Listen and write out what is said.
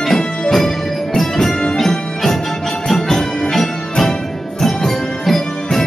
(no speech)